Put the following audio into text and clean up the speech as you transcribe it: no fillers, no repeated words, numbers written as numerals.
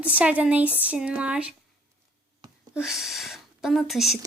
Dışarıda ne işin var? Üf, bana taşıt.